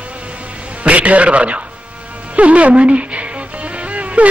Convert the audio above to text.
വീട്ടുകാരോട് പറഞ്ഞോ? ഇല്ല മോനെ.